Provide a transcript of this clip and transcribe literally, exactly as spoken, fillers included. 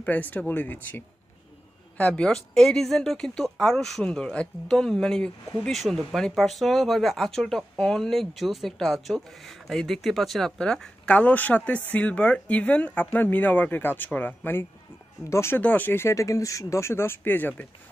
প্রাইসটা বলে দিচ্ছি। হ্যাঁ ভিউয়ার্স, এই ডিজাইনটাও কিন্তু আরও সুন্দর, একদম মানে খুবই সুন্দর, মানে পার্সোনালভাবে আঁচলটা অনেক জোস একটা আঁচল। এই দেখতে পাচ্ছেন আপনারা, কালোর সাথে সিলভার, ইভেন আপনার মিনা ওয়ার্কের কাজ করা, মানে দশে দশ। এই শাড়িটা কিন্তু দশে দশ পেয়ে যাবে।